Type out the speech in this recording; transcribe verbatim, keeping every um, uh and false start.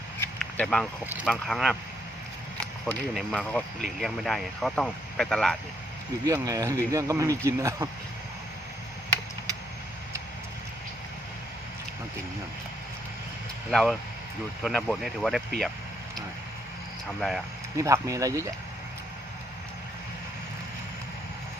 แต่บางบางครั้งอ่ะ คนที่อยู่ในเมืองเขาก็หลีกเลี่ยงไม่ได้ไงเขาก็ต้องไปตลาดเนี่ย หลีกเลี่ยงไงหลีกเลี่ยงก็ไม่มีกินแล้ว ต้องกินเนี่ย เราอยู่ชนบทเนี่ยถือว่าได้เปรียบ ใช่ ทำอะไรอ่ะ มีผักมีอะไรเยอะแยะ